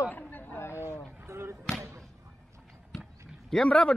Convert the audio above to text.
Game berapa?